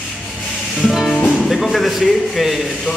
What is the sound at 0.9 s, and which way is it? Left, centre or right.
Music, centre.